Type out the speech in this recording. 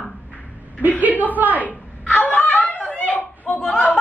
Bikin ngefly. Apa sih? Oh, gue tahu.